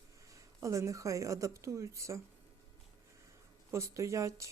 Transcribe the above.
Але нехай адаптуються, постоять.